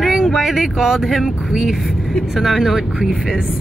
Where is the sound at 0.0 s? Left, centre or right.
Centre.